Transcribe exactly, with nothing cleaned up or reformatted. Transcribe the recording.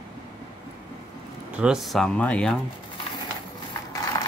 Terus sama yang.